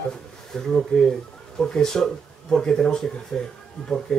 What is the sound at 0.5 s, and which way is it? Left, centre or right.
Mantra, centre.